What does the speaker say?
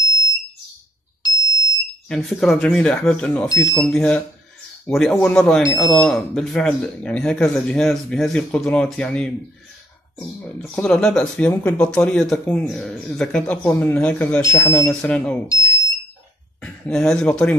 يعني فكرة جميلة أحببت أنه أفيدكم بها، ولأول مرة يعني أرى بالفعل يعني هكذا جهاز بهذه القدرات. يعني القدرة لا بأس فيها، ممكن البطارية تكون إذا كانت أقوى من هكذا شحنة مثلا، أو هذه بطارية.